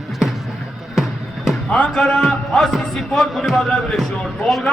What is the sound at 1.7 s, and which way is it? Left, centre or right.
A man's voice, centre.